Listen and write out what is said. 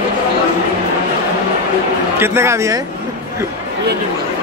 कितने का भी है?